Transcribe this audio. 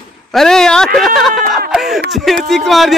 अरे यार 6 6 मार दिया।